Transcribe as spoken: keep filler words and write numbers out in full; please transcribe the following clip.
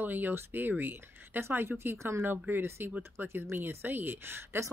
In your spirit. That's why you keep coming up here to see what the fuck is being said. That's